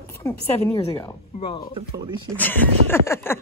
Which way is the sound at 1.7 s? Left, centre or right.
Centre.